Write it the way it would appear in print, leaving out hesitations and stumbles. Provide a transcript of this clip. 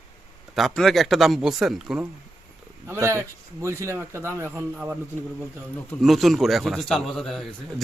তা আপনারা কি একটা দাম বলছেন কোনো? আমরা বলছিলাম একটা দাম, এখন আবার নতুন করে বলতে হবে। নতুন করে এখন চাল ভাজা দেখা গেছে।